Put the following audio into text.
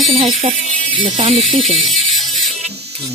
ممكن هاي السبت مش عامل speaking.